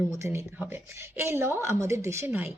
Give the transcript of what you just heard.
অনুমতি নিতে হবে। এই ল আমাদের দেশে নাই।